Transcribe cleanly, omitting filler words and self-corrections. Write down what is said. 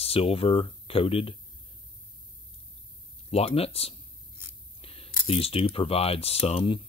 Silver coated locknuts. These do provide some